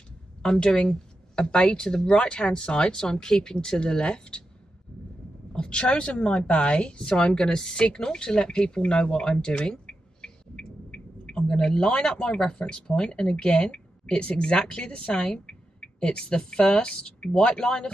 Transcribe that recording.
I'm doing a bay to the right hand side, so I'm keeping to the left. I've chosen my bay, so I'm going to signal to let people know what I'm doing. I'm going to line up my reference point, and again, it's exactly the same. It's the first white line of